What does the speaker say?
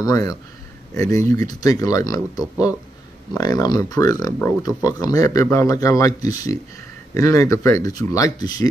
Around. And then you get to thinking like, man, what the fuck? Man, I'm in prison, bro. What the fuck I'm happy about? Like, I like this shit. And it ain't the fact that you like the shit.